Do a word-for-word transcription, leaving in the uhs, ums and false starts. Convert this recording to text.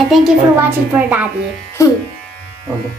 And thank you for watching for Daddy. Okay.